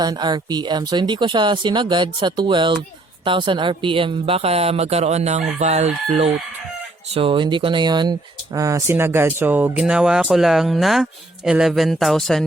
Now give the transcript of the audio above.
RPM. So hindi ko siya sinagad sa 12,000 RPM, baka magkaroon ng valve float. So hindi ko na yon sinagad. So ginawa ko lang na 11,000.